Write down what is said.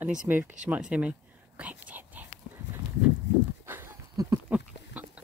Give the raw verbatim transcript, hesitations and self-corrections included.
I need to move because you might see me. Quick, quick, quick.